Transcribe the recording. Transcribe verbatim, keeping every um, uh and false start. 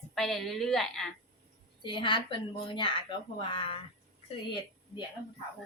ไปได้เรื่อยๆอ่ะ เจฮาร์ดเพิ่นบ่ยากดอกเพราะว่าเคยเฮ็ดเลี้ยงนำผู้เฒ่า